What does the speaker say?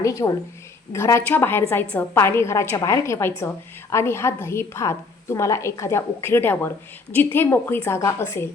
घेऊन घराच्या बाहेर जायचं, पाणी घराच्या बाहेर ठेवायचं आणि हा दही भात तुम्हाला एखाद्या उखिरड्यावर जिथे मोकळी जागा असेल.